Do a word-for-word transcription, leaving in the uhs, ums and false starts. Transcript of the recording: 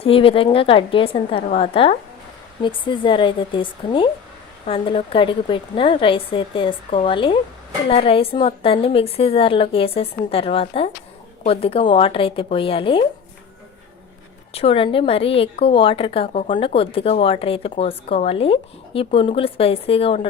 ఈ విధంగా కట్ చేసిన తర్వాత మిక్సీ జార్ అయితే తీసుకుని అందులో కడిగి పెట్టిన రైస్ అయితే వేసుకోవాలి. ఇలా రైస్ మొత్తాన్ని మిక్సీ జార్లోకి వేసేసిన తర్వాత కొద్దిగా వాటర్ అయితే పోయాలి. చూడండి, మరీ ఎక్కువ వాటర్ కాకోకుండా కొద్దిగా వాటర్ అయితే పోసుకోవాలి. ఈ పునుగులు స్పైసీగా ఉండ.